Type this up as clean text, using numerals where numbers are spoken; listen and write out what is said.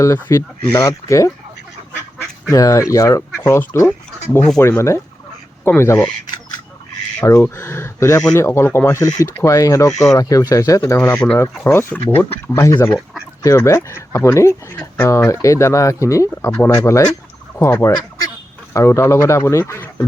Feed দানাতকৈ ইয়াৰ খৰচটো বহু পৰিমাণে কমি যাব। আৰু যদি আপুনি অকল কমাৰ্চিয়েল ফিড খুৱাই সিহঁতক ৰাখিব বিচাৰিছে, তেনেহ'লে আপোনাৰ খৰচ বহুত বাঢ়ি যাব। সেইবাবে আপুনি এই দানাখিনি বনাই পেলাই খুৱাব পাৰে। আৰু তাৰ লগতে আপুনি।